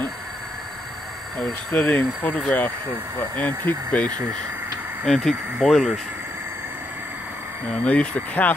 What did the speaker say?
I was studying photographs of antique bases, antique boilers, and they used to cast.